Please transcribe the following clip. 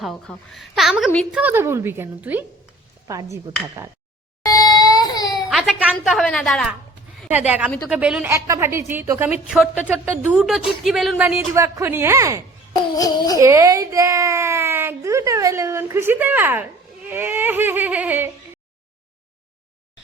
খাও খাও। তা আমাকে মিথ্যা কথা বলবি কেন তুই? পাজি কোথাকার। আচ্ছা কানতে হবে না, দাঁড়া। হ্যাঁ দেখ, আমি তোকে বেলুন একটা ফাটিয়েছি, তোকে আমি ছোট্ট ছোট্ট দুটো চুটকি বেলুন বানিয়ে দিব এক্ষুনি। হ্যাঁ, এই দেখ দুটো বেলুন, খুশি তো এবার?